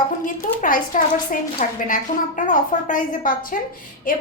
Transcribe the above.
তখন কিন্তু প্রাইসটা আবার সেম থাকবে না। এখন আপনারা অফার প্রাইসে পাচ্ছেন।